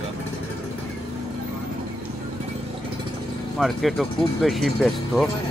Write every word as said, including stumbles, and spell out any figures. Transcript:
মার্কেটও খুব বেশি ব্যস্ত।